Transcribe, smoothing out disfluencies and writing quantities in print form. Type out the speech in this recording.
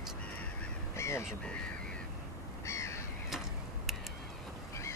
Ja wiem, że boli.